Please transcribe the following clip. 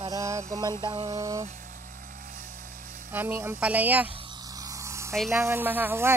Para gumanda ang aming ampalaya. Kailangan mahawad.